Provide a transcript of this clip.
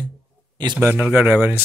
इस बर्नर का ड्राइवर।